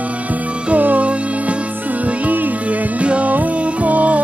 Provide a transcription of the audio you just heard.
公子一脸幽默。